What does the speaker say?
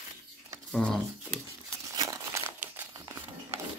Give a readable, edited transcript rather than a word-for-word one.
Pronto.